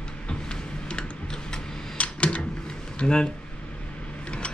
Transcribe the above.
And then